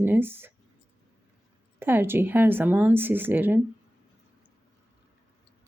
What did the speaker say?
Tercih her zaman sizlerin.